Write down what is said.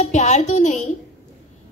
प्यार तो नहीं।